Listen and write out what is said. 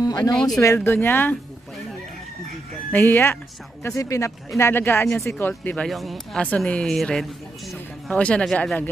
Ano, sweldo niya. Nahiya. Kasi inalagaan niya si Colt, di ba? Yung aso ni Red. Oo, siya nag-aalaga.